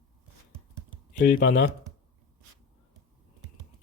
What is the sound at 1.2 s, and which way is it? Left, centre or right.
Speech, left.